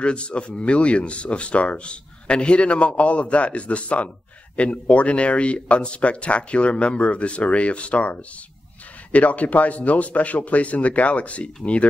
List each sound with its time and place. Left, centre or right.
0.0 s speech: left
9.1 s speech: left